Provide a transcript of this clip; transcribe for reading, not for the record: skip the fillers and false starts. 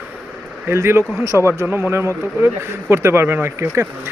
Healthy লোক হন, সবার জন্য মনের মতো করে করতে পারবেন আর কি, ওকে।